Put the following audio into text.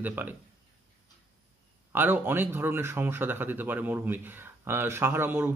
পারে। আরও অনেক ধরনের সমস্যা দেখা দিতে পারে মরুভূমি। সাহারা মরুভূমি।